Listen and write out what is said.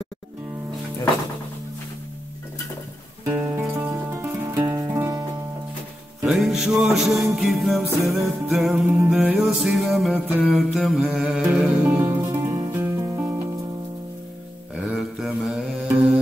Én soha senkit nem szerettem, de a szívemet eltemet, eltemet.